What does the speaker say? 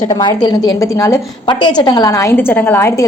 சட்டம் 1784, பட்டய சட்டங்களான 5 சட்டங்கள்.